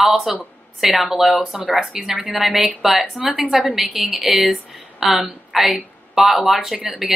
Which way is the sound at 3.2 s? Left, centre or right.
Right.